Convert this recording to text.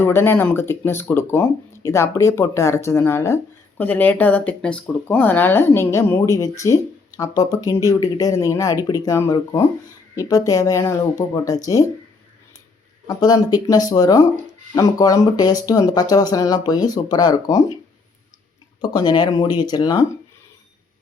உடனே நமக்கு திக்னஸ் கொடுக்கும். இதை அப்படியே போட்டு அரைச்சதுனால கொஞ்சம் லேட்டாக தான் திக்னஸ் கொடுக்கும். அதனால் நீங்கள் மூடி வச்சு அப்பப்போ கிண்டி விட்டுக்கிட்டே இருந்தீங்கன்னா அடி பிடிக்காமல் இருக்கும். இப்போ தேவையான அளவு உப்பு போட்டாச்சு. அப்போ தான் அந்த திக்னஸ் வரும். நம்ம குழம்பு டேஸ்ட்டும் அந்த பச்சை வாசனைலாம் போய் சூப்பராக இருக்கும். இப்போ கொஞ்சம் நேரம் மூடி வச்சிடலாம்.